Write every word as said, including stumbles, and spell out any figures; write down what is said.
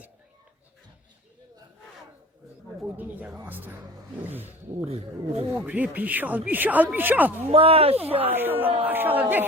ওইদিকে জায়গা মাছটা। ওরে রে, বিশাল বিশাল বিশাল। মাশাআল্লাহ মাশাআল্লাহ। দেখ।